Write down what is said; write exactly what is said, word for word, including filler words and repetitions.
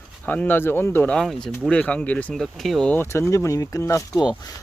한낮의 온도랑 이제 물의 관계를 생각해요. 전엽은 이미 끝났고.